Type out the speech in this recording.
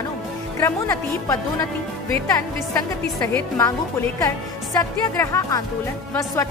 में क्रमोन्नति, पदोन्नति, वेतन विसंगति सहित मांगों को लेकर सत्याग्रह आंदोलन व स्वच्छ।